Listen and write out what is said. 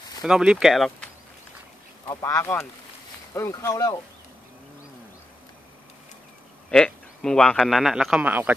ไม่ต้องไปรีบแกะหรอก เอาปลาก่อน เฮ้ยมันเข้าแล้ว เอ๊ะ มึงวางคันนั้นอะแล้วเข้ามาเอากระ